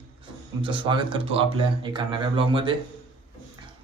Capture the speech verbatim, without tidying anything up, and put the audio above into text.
तुमचं स्वागत करतो आपल्या एका नव्या ब्लॉगमध्ये.